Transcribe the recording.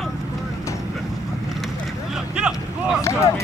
Get up! Get up!